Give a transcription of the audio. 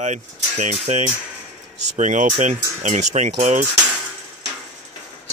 Same thing. Spring open, I mean spring closed.